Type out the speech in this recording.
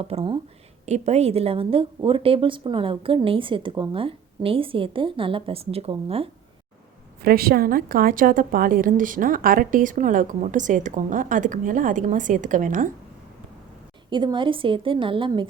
அப்புறம் இப்போ இதில் வந்து 1 டேபிள் ஸ்பூன் அளவுக்கு நெய் சேர்த்துக்கோங்க. நெய் சேர்த்து நல்லா பிசைஞ்சுக்கோங்க. ஃப்ரெஷ்ஷான காய்ச்சாத பால் இருந்துச்சுன்னா அரை டீஸ்பூன் அளவுக்கு மட்டும் சேர்த்துக்கோங்க. அதுக்கு மேலே அதிகமாக சேர்த்துக்க வேணாம். இது மாதிரி சேர்த்து நல்லா மிக்ஸ்.